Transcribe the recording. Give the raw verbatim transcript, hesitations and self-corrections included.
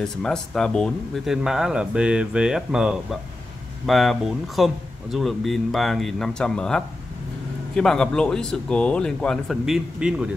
Smart Star bốn với tên mã là bê vê ét em ba bốn không, dung lượng pin ba nghìn năm trăm em hát. Khi bạn gặp lỗi sự cố liên quan đến phần pin, pin của điện